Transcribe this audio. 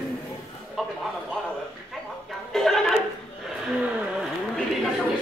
Không, cái mỏ đâu rồi?